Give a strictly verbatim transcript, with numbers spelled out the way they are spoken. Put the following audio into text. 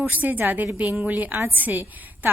কোর্সে যাদের বেঙ্গলি আছে।